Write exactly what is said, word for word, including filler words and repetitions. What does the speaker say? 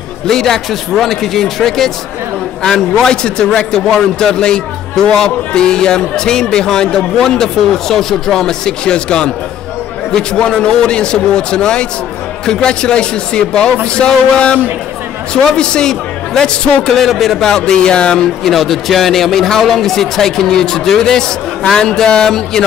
Lead actress Veronica Jean Trickett and writer-director Warren Dudley, who are the um, team behind the wonderful social drama Six Years Gone, which won an audience award tonight. Congratulations to you both. So, um, so obviously, let's talk a little bit about the, um, you know, the journey. I mean, how long has it taken you to do this? And um, you know.